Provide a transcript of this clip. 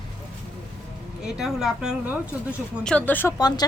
এটা হলো আপনার হলো 1450। 1450।